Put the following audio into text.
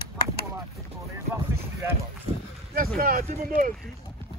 That's more like it, Paulie. About 50 there. Yes, sir, dim yn.